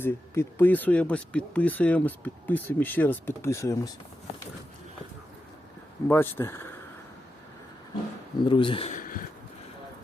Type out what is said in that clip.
Підписуємось, підписуємось, підписуємо, ще раз підписуємось. Бачите, друзі.